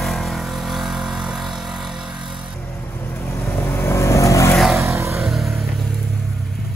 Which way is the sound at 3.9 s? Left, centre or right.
Left.